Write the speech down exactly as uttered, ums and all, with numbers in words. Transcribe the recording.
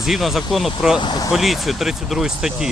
Згідно закону про поліцію тридцять другої статті.